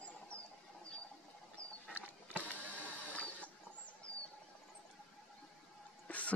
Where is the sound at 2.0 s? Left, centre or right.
Left.